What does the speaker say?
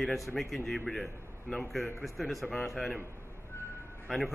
തീരാൻ ശ്രമിക്കുകയും ചെയ്യുമ്പോൾ നമുക്ക് ക്രിസ്തുവിന്റെ സമാധാനം.